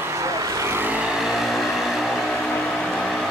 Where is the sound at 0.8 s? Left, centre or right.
Right.